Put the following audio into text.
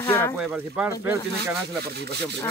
Cualquiera puede participar, pero tiene que ganarse la participación primero.